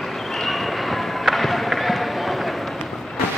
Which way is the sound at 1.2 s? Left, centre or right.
Centre.